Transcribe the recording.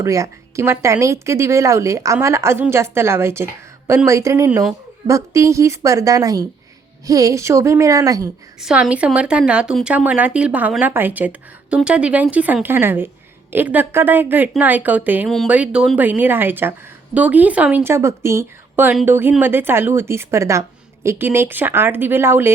करूया किंवा त्याने इतके दिवे लावले, आम्हाला अजून जास्त लावायचे. पण मैत्रिणींनो, भक्ती ही स्पर्धा नाही, हे शोभेमेळा नाही. स्वामी समर्थांना तुमच्या मनातील भावना पाहिजेत, तुमच्या दिव्यांची संख्या नव्हे. एक धक्कादायक घटना ऐकवते. मुंबईत दोन बहिणी राहायच्या. दोघीही स्वामींच्या भक्ती, पण दोघींमध्ये चालू होती स्पर्धा. एकीने 108 दिवे लावले.